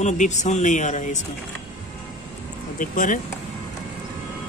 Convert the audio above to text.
कोनो beep sound नहीं आ रहा है इसमें, आप देख पा रहे।